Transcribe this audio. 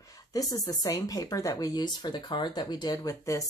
This is the same paper that we used for the card that we did with this.